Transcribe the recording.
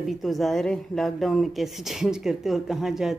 अभी तो ज़ाहिर है लॉकडाउन में कैसे चेंज करते और कहाँ जाते।